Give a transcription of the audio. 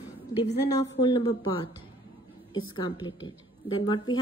Division of whole number part is completed. Then what we